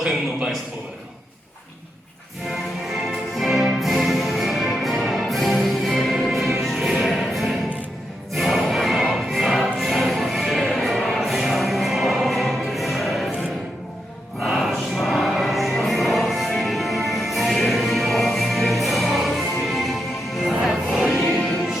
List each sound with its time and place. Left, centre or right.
3.3 s music: centre
14.4 s music: centre
21.0 s music: centre